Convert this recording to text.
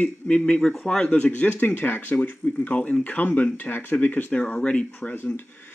May require those existing taxa, which we can call incumbent taxa because they're already present,